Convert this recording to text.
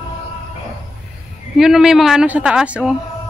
Yun may mga ano sa taas, oh.